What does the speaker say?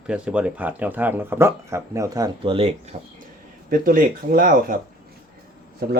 เพื่อสิบ่ได้พลาดแนวทางเนาะครับเนาะครับ แนวทางตัวเลขครับ เป็นตัวเลขของลาวครับ สำหรับ